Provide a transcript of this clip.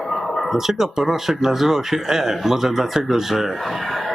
Dlaczego proszek nazywał się E? Może dlatego, że